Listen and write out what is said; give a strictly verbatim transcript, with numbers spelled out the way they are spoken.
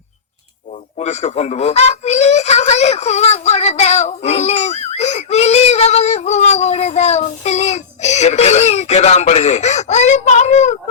পুলিশকে ফোন দেবো। প্লিজ আমাকে ক্ষমা করে দাও, প্লিজ প্লিজ আমাকে ক্ষমা করে দাও, প্লিজ। কে- কে- কে দাম পড়েছে? ওরে বাবু।